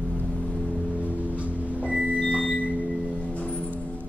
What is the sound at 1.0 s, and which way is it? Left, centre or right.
Music, right.